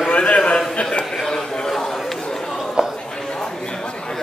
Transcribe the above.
Go there then.